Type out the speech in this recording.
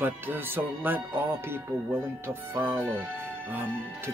So let all people willing to follow, to